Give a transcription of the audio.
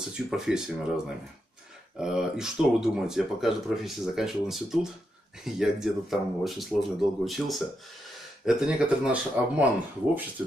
20 профессиями разными. И что вы думаете, я по каждой профессии заканчивал институт, я где-то там очень сложно и долго учился. Это некоторый наш обман в обществе.